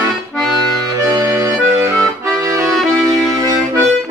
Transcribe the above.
(no speech)